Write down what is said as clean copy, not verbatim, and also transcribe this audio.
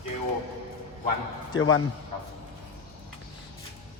JO1 J1 ครับ